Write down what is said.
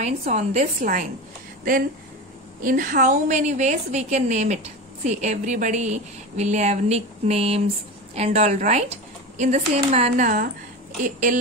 On this line. Then in how many ways we can name it? See, everybody will have nicknames and all, right? In the same manner,